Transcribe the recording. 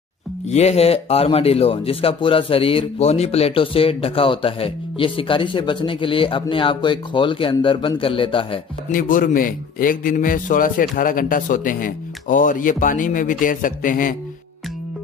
ये है आर्माडिलो, जिसका पूरा शरीर बोनी प्लेटों से ढका होता है। ये शिकारी से बचने के लिए अपने आप को एक खोल के अंदर बंद कर लेता है। अपनी बुर में एक दिन में 16 से 18 घंटा सोते हैं और ये पानी में भी तैर सकते हैं।